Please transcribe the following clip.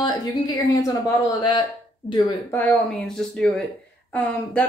If you can get your hands on a bottle of that, do it. By all means, just do it. That